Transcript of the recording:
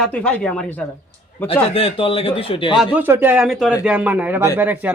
তুই পাইবি আমার হিসাবে, বুঝছো? আচ্ছা দে, তোর লাগে 200 টাকা। হ্যাঁ, 200 টাকা আমি তোরে দেম, মানে এটা বাদ রাখছি।